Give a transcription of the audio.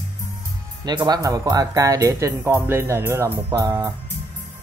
Nếu các bác nào mà có Akai để trên con lên này nữa là một.